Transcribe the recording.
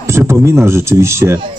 Przypomina rzeczywiście.